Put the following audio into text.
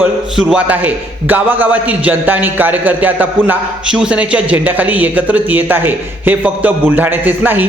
सुरुवात आहे. गावागावातील जनता आणि कार्यकर्ते आता पुन्हा शिवसेनेच्या झेंड्याखाली एकत्रित येत आहे. हे फक्त बुलढाण्याचेच नाही.